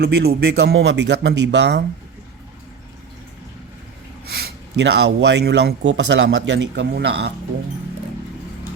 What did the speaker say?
Lubi-lubi kamo, mabigat man, di ba? Ginaaway nyo lang ko, pasalamat gani kamo na ako.